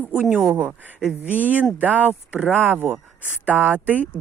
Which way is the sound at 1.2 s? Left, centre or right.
Right.